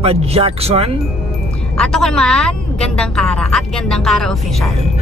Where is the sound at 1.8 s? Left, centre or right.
Centre.